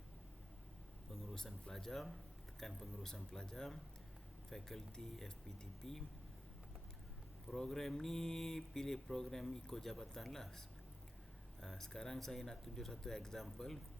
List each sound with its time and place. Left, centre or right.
1.1 s speech: centre
7.4 s speech: centre
11.6 s speech: centre